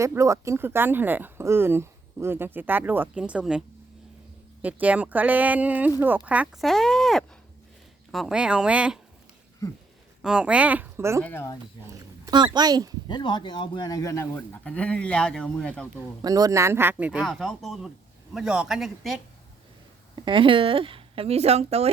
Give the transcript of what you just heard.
ก็บลวกกินคือกันหั่นแหละ อื่นจังสิตัดลวกกินซุ่มนี่ เห็ดแจ่วมะเขือเล่น ลวกผักแซ่บ ออกแม่ ออกแม่ ออกแม่ เบิ่ง ออกไป เห็นบ่ จึงเอาเมือในเฮือนนางอ้นน่ะ กันได้แล้วจึงเอาเมือสองโต มันวนนานผักนี่ติ อ้าว สองโตมันหยอกกันยังเต็ก เออ มีสองโต